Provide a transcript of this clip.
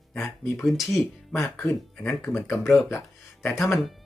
นะมีพื้นที่มากขึ้น อันนั้นคือมันกำเริบละแต่ถ้ามัน